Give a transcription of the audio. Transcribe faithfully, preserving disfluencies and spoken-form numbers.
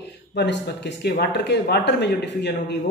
बनस्बत किसके, वाटर के। वाटर में जो डिफ्यूजन होगी वो।